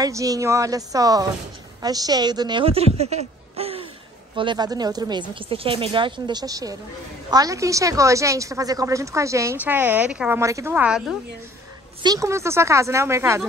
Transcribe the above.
Mercadinho, olha só. Achei do neutro. Vou levar do neutro mesmo, que esse aqui é melhor que não deixa cheiro. Olha quem chegou, gente, pra fazer compra junto com a gente. A Érica, ela mora aqui do lado. 5 minutos da sua casa, né, o mercado?